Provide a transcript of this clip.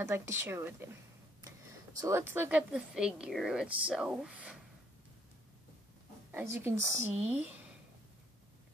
I'd like to share with you. So let's look at the figure itself. As you can see,